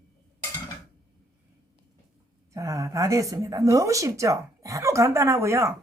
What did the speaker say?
자, 다 됐습니다. 너무 쉽죠? 너무 간단하고요.